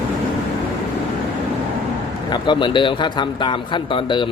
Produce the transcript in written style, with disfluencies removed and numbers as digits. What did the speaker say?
ครับก็เหมือนเดิมครับทำตามขั้นตอนเดิม